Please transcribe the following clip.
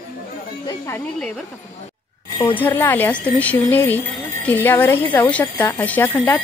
लय छान निघलंय बरं का. ओझरला आल्यास तुम्ही शिवनेरी किल्ल्यावरही जाऊ शकता. आशिया खंडात.